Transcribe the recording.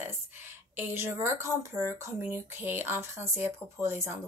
Et je veux qu'on peut communiquer en français à propos des.